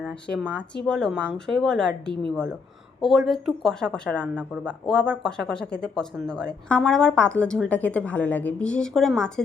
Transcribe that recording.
না, সে মাছই বলো, মাংসই বলো আর ডিমই বলো, ও বলবে একটু কষা কষা রান্না করবা। ও আবার কষা কষা খেতে পছন্দ করে। আমার আবার পাতলা ঝোলটা খেতে ভালো লাগে, বিশেষ করে মাছের।